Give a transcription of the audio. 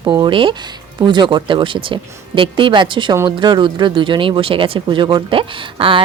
পরে পুজো করতে বসেছে। দেখতেই পাচ্ছ সমুদ্র রুদ্র দুজনেই বসে গেছে পুজো করতে। আর